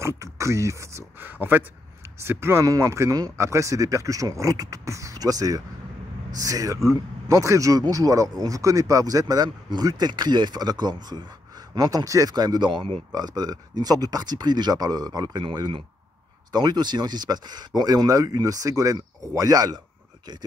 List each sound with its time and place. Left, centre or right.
0.0 s speech: right
1.2 s speech: right
2.6 s speech: right
13.1 s speech: right
16.5 s speech: right